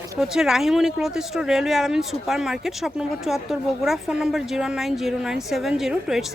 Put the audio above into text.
হচ্ছে Rahimoni cloth store, railway Alamin super market, shop number 74, Bogura. Phone number 09097028।